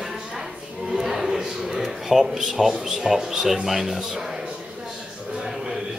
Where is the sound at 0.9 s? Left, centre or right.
Centre.